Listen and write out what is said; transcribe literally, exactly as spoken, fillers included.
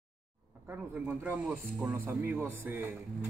Acá nos encontramos con los amigos eh,